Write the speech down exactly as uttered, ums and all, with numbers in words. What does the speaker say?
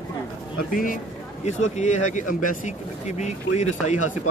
अभी इस वक्त ये है कि एम्बेसी की भी कोई रसाई हासिल।